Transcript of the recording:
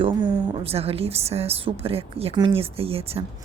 Взагалі все супер, як мені здається.